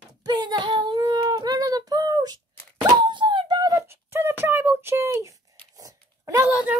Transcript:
Being the hell into the post. Clothesline to the tribal chief. And now Lesnar.